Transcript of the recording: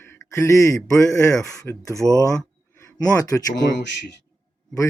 Клей БФ2, маточку. По-моєму, 6.